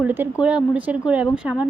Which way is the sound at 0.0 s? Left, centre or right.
Centre.